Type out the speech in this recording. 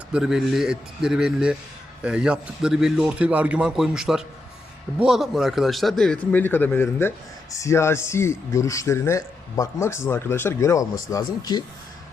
Yaptıkları belli, ettikleri belli, yaptıkları belli, ortaya bir argüman koymuşlar. Bu adamlar arkadaşlar devletin belli kademelerinde siyasi görüşlerine bakmaksızın arkadaşlar görev alması lazım ki.